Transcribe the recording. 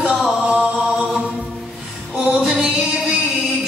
Und den ewigen.